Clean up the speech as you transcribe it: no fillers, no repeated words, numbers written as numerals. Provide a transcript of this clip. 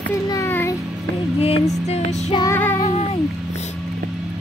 The light begins to shine.